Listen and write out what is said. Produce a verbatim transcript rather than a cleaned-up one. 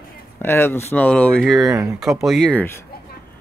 It hasn't snowed over here in a couple of years.